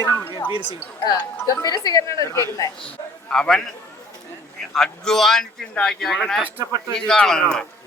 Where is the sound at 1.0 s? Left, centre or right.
Left.